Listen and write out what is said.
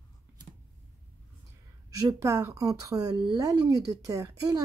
Je pars entre la ligne de terre et la